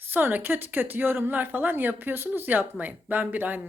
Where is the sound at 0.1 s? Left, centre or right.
Right.